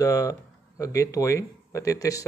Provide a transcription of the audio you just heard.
The gateway, but it is